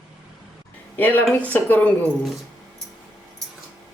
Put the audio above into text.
याला मिक्स करून घेऊ.